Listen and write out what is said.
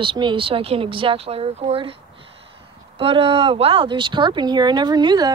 Just me, so I can't exactly record. But wow, there's carp in here. I never knew that.